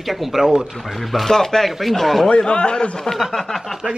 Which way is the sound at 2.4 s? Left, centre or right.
Left.